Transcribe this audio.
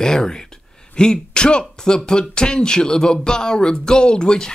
Buried. He took the potential of a bar of gold which